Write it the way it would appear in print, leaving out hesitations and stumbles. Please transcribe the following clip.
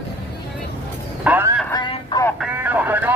Vale 5 kilos, señor.